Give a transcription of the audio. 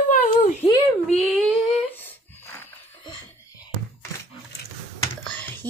Who hear me?